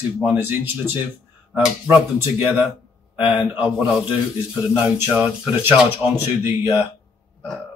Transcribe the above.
One is insulative. Rub them together, and what I'll do is put a known charge, put a charge onto the